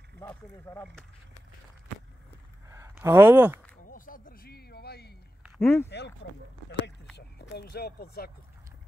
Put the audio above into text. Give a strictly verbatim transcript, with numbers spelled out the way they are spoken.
Naselje za radnike. A ovo? Ovo sad drži ovaj Hm? Elprom električan, to je uzeo pod zakup.